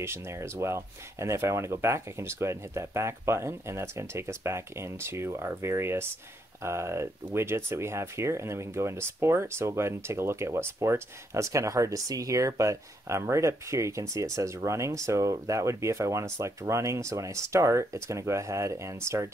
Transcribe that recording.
There as well. And then if I want to go back, I can just go ahead and hit that back button, and that's going to take us back into our various widgets that we have here. And then we can go into sport. So we'll go ahead and take a look at what sports. Now it's kind of hard to see here, but right up here you can see it says running. So that would be if I want to select running. So when I start, it's going to go ahead and start.